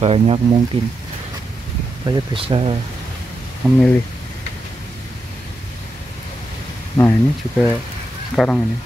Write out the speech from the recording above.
Banyak mungkin supaya bisa memilih. Nah, ini juga sekarang ini.